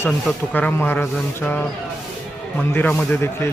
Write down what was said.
संत तुकाराम महाराजांच्या मंदिरामध्ये देखील.